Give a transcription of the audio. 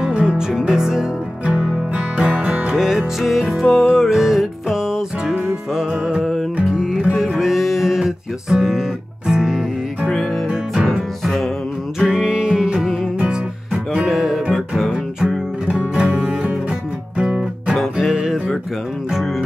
Don't you miss it? Catch it 'fore it falls too far and keep it with your secrets. 'Cause some dreams don't ever come true. Don't ever come true.